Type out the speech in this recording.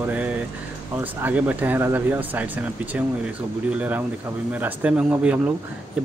और आगे बैठे हैं राजा भैया और साइड से मैं पीछे हूँ, इसको वीडियो ले रहा हूँ। देखा अभी मैं रास्ते में हूँ। अभी हम लोग ये।